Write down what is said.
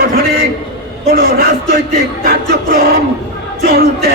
সাংগঠনিক, কোন রাজনৈতিক কার্যক্রম চলতে।